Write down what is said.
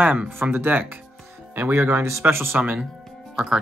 From the deck, and we are going to special summon our card.